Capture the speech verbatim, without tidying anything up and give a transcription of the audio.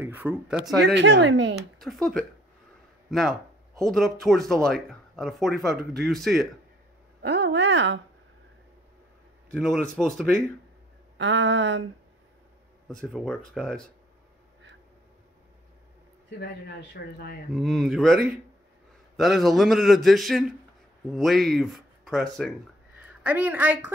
Fruit. That's side A You're killing now. me. To flip it. Now, hold it up towards the light. At a forty-five degree. Do you see it? Oh, wow. Do you know what it's supposed to be? Um. Let's see if it works, guys. Too bad you're not as short as I am. Mm, you ready? That is a limited edition wave pressing. I mean, I